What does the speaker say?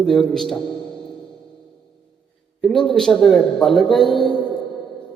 ದೇವ್ರಿಗೆ ಇಷ್ಟ. ಇನ್ನೊಂದು ವಿಷಯ ಬೇರೆ, ಬಲಗೈ.